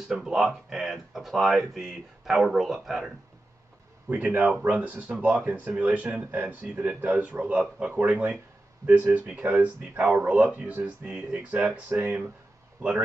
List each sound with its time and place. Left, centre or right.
0.2 s speech: centre
4.1 s speech: centre